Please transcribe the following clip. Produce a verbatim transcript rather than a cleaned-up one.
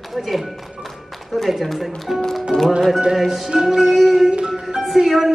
多谢，多谢掌声。我的心里只有。